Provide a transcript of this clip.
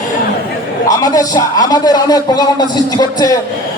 আমাদের অনেক প্রোপাগান্ডা সৃষ্টি করছে।